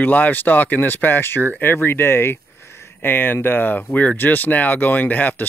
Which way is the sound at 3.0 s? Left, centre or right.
Left.